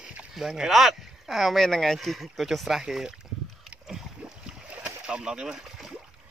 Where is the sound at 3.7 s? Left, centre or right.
Centre.